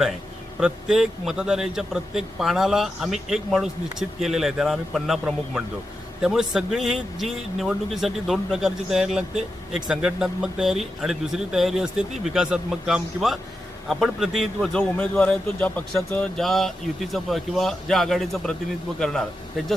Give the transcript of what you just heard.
आहे. प्रत्येक मतदाराच्या प्रत्येक पानाला आम्ही एक माणूस निश्चित केलेला आहे, त्याला आम्ही पन्ना प्रमुख म्हणतो. त्यामुळे सगळी ही जी निवडणुकीसाठी दोन प्रकारची तयारी लागते, एक संघटनात्मक तयारी आणि दुसरी तयारी असते ती विकासात्मक काम किंवा आपण प्रतिनिधित्व, जो उमेदवार आहे तो ज्या पक्षाचं, ज्या युतीचं किंवा ज्या आघाडीचं प्रतिनिधित्व करणार त्यांच्या.